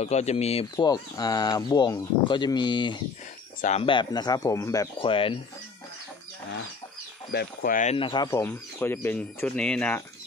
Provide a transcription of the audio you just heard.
แล้วก็จะมีพวก บ่วงก็จะมี 3 แบบนะครับผมแบบแขวน นะ แบบแขวนนะครับผมก็จะเป็นชุดนี้นะ